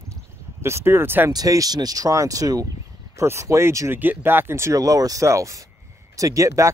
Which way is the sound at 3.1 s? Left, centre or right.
Right.